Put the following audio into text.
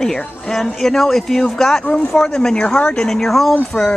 Here. And you know, if you've got room for them in your heart and in your home for